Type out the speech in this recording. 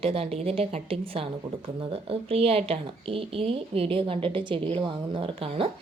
ഏതാണ്ട് ഇതിന്റെ കട്ടിങ്സാണ് കൊടുക്കുന്നത്. അത് ഫ്രീ ആയിട്ടാണ്. ഈ വീഡിയോ കണ്ടിട്ട് ചെടികൾ വാങ്ങുന്നവർക്കാണ്.